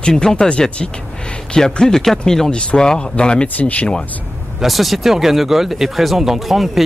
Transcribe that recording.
C'est une plante asiatique qui a plus de 4000 ans d'histoire dans la médecine chinoise. La société OrganoGold est présente dans 30 pays